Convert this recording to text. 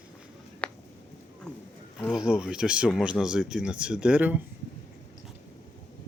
Половить. Ось можна зайти на це дерево.